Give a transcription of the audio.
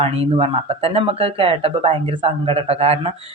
പണിയെന്ന് പറഞ്ഞു. അപ്പം തന്നെ നമുക്ക് കേട്ടപ്പോൾ ഭയങ്കര സങ്കടം കേട്ടോ. കാരണം.